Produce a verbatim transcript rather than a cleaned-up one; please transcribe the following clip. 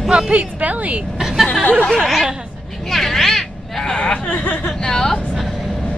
What, Pete's belly? Nah. No.